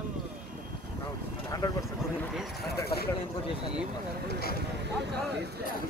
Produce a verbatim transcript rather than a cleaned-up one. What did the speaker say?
Hundred percent.